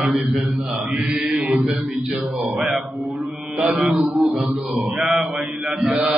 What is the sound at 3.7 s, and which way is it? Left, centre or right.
Mantra, centre.